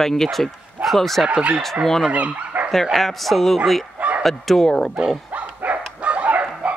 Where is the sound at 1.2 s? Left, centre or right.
Right.